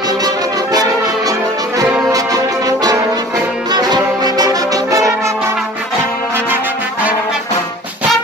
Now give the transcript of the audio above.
(no speech)